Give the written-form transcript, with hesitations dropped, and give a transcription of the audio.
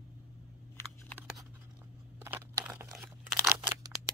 (no speech)